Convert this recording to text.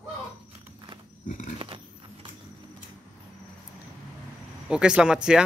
Oke, selamat siang.